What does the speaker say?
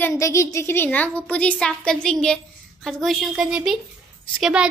गंदगी दिख रही ना, वो पूरी साफ कर देंगे खरगोशों का भी। उसके बाद।